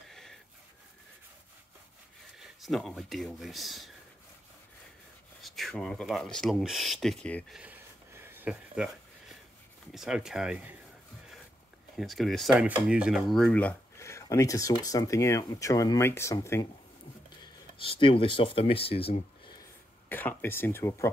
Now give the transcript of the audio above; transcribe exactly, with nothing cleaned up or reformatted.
It's not ideal, this. Let's try. I've got like this long stick here. But it's okay. Yeah, it's gonna be the same if I'm using a ruler. I need to sort something out and try and make something. Steal this off the missus and cut this into a proper